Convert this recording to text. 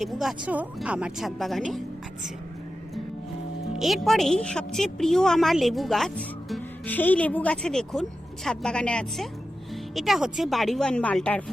লেবু গাছও আমার ছাদ বাগানে আছে। এরপরেই সবচেয়ে প্রিয় আমার লেবু গাছ, সেই লেবু গাছে দেখুন ছাদ বাগানে আছে। এটা হচ্ছে বারিওয়ান মালটার।